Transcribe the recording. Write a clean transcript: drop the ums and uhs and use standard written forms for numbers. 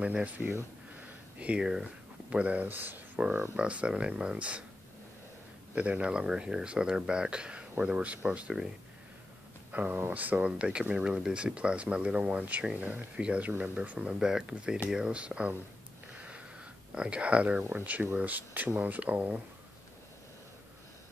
My nephew here with us for about 7-8 months, but they're no longer here, so they're back where they were supposed to be. So they kept me really busy. Plus my little one, Trina, if you guys remember from my back videos, I had her when she was 2 months old.